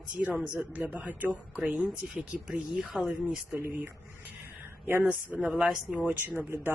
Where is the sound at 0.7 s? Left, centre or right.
Right.